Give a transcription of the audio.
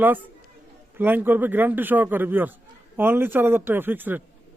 Plus flying করবে guarantee সহকারে viewers. Only 4000 টাকা ফিক্স রেট।